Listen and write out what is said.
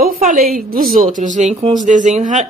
Eu falei dos outros, vem com os desenhos